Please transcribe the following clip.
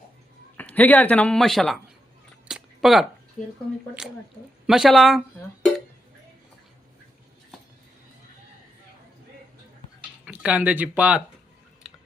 हे घ्या अर्चना, मसाला पकड. तेल कमी पडतं वाटतं. मसाला. कांद्याची पात.